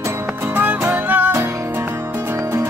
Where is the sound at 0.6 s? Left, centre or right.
Right.